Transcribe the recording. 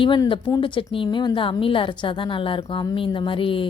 Even இந்த பூண்டு சட்னியுமே வந்து அம்மியில் அரைச்சாதான் நல்லாயிருக்கும். அம்மி இந்த மாதிரி.